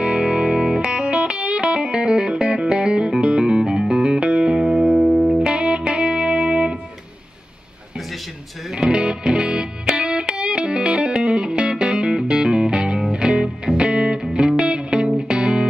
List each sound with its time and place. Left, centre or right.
0.0 s music: centre
5.4 s music: centre
8.7 s music: centre